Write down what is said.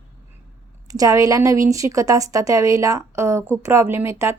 ज्यावेळेला नवीन शिकत असता त्यावेळेला खूप प्रॉब्लेम येतात.